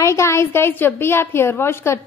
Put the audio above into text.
hi guys, जब भी आप हेयर वॉश करते